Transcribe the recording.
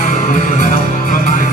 Little help from my